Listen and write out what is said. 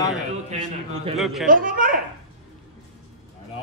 Luke Kenner。来了。